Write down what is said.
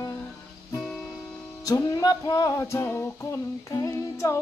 จนมาพ้อเจ้าคนไข้เจ้า